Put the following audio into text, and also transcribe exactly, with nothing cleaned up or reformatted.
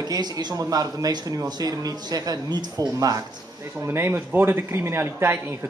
Is, is om het maar op de meest genuanceerde manier te zeggen, niet volmaakt. Deze ondernemers worden de criminaliteit ingedreven.